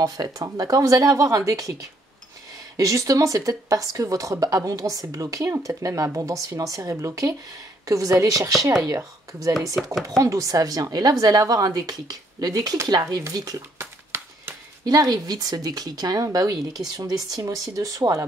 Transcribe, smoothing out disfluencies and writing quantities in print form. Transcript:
En fait, hein, d'accord? Vous allez avoir un déclic. Et justement, c'est peut-être parce que votre abondance est bloquée, hein, peut-être même abondance financière est bloquée, que vous allez chercher ailleurs, que vous allez essayer de comprendre d'où ça vient. Et là, vous allez avoir un déclic. Le déclic, il arrive vite, là. Il arrive vite, ce déclic. Hein. Bah oui, il est question d'estime aussi de soi, là.